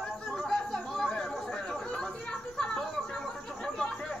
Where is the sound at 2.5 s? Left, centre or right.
Centre.